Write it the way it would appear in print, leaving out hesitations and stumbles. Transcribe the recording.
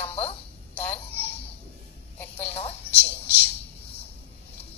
Number, then it will not change.